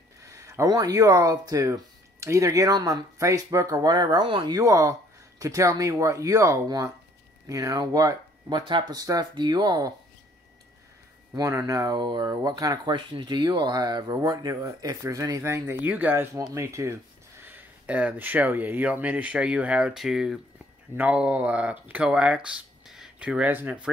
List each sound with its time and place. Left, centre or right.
0.2 s a sound: right
0.7 s speech: right
4.6 s speech: right
8.9 s speech: right
9.3 s speech: right
11.3 s speech: right
11.9 s speech: right
12.3 s speech: right
12.9 s speech: right
15.8 s speech: right
16.5 s speech: right
17.4 s speech: right; by 20.3 s centre
20.9 s speech: centre